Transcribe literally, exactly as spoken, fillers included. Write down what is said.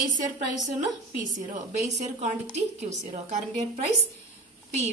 Base year price പറഞ്ഞു P zero, base year quantity Q zero, current year price P.